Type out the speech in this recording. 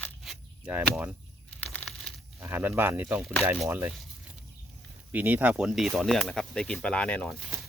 ยายหมอน อาหารบ้านๆนี่ต้องคุณยายหมอนเลย ปีนี้ถ้าฝนดีต่อเนื่องนะครับ ได้กินปลาร้าแน่นอน